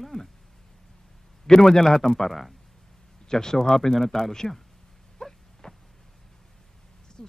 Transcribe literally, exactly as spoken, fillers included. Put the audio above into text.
Ginawa niya lahat ng paraan. It just so happened na natalo siya. Sa